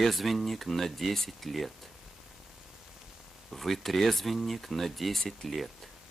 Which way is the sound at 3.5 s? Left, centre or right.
Centre.